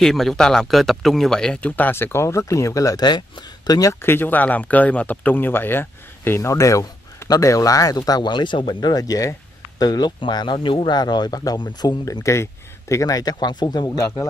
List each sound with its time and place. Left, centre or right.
0.0 s speech: centre
1.8 s speech: left
3.0 s speech: left
4.0 s speech: left
6.5 s speech: left
13.9 s speech: left